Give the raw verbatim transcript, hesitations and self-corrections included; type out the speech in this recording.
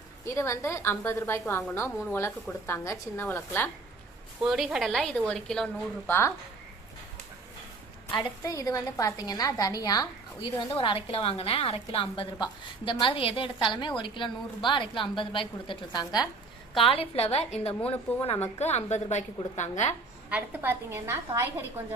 இது வந்து ஐம்பது ரூபாய்க்கு வாங்கினோம். மூணு உலக்கு கொடுத்தாங்க சின்ன உலக்கில். பொடிகடலை இது ஒரு கிலோ நூறுரூபா. அடுத்து இது வந்து பார்த்தீங்கன்னா தனியா. இது வந்து ஒரு அரை கிலோ வாங்கினேன், அரை கிலோ ஐம்பது ரூபாய். இந்த மாதிரி எது எடுத்தாலுமே ஒரு கிலோ நூறுரூபா, அரை கிலோ ஐம்பது ரூபாய்க்கு கொடுத்துட்டு இருக்காங்க. காலிஃப்ளவர் இந்த மூணு பூவும் நமக்கு ஐம்பது ரூபாய்க்கு கொடுத்தாங்க. அடுத்து பார்த்தீங்கன்னா காய்கறி கொஞ்சம்.